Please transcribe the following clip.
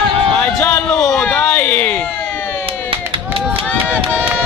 Dai Giallo, dai!